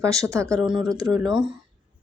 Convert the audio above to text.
পাশে থাকার অনুরোধ রইল।